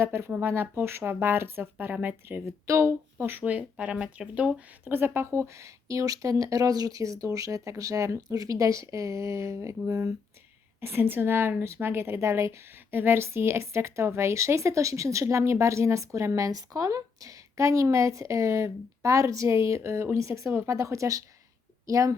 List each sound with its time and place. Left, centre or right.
0.0 s speech: right
2.6 s speech: right
3.2 s speech: right; by 4.6 s centre
4.9 s a woman's voice: right
10.8 s a woman's voice: right